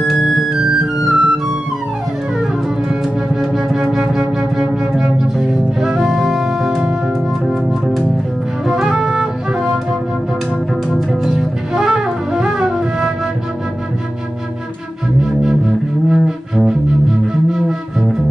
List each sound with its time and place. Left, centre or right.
0.0 s music: centre
0.6 s music: centre
3.3 s wind instrument: centre
8.6 s music: centre
11.0 s music: centre
15.2 s music: centre